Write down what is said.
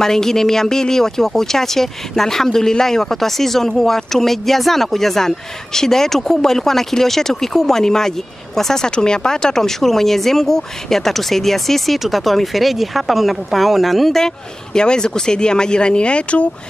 Mara nyingine 200 wakiwa kwa uchache, na alhamdulillah wakati wa season huwa tumejazana kujazana. Shida yetu kubwa ilikuwa na kilio chetu kikubwa ni maji. Kwa sasa tumeyapata, tumshukuru Mwenyezi Mungu, yatatusaidia sisi. Tutatoa mifereji hapa mnapopaona nde yaweze kusaidia majirani wetu.